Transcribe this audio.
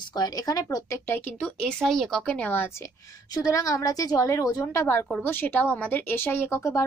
Square. এখানে প্রত্যেকটাই কিন্তু এসআই এককে নেওয়া আছে। সুতরাং আমরা যে জলের ওজনটা বার করব সেটাও আমাদের এসআই এককে বার।